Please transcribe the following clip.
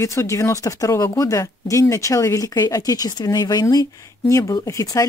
1992 года, день начала Великой Отечественной войны, не был официально.